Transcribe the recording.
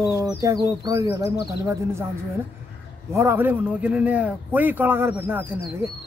त्यहाँको प्रहरीहरूलाई म धन्यवाद दिन चाहन्छु होइन। उहाँहरू आफूले भन्नुभयो किनभने कोही कलाकार भेट्न आएको थिएन अरे कि।